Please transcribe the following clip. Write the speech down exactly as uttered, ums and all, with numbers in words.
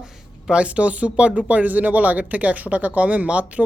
প্রাইসটাও super duper reasonable, আগের থেকে একশো টাকা কমে মাত্র।